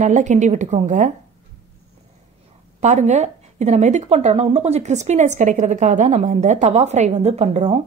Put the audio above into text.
நல்லா கிண்டி விட்டுக்கோங்க. பாருங்க, இதை நம்ம எதுக்கு பண்ணுறோம்னா இன்னும் கொஞ்சம் கிறிஸ்பினஸ் கிடைக்கிறதுக்காக தான் நம்ம இந்த தவா ஃப்ரை வந்து பண்ணுறோம்.